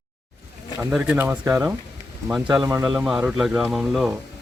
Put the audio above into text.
అందరికీ నమస్కారం. మంచాల మండలం ఆరుట్ల గ్రామంలో